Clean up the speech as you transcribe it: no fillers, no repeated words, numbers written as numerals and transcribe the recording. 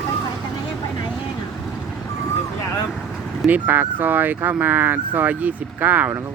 ไปไหนแห้งไปไหนแห้งอ่ะ นี่ปากซอยเข้ามาซอย 29 นะครับ.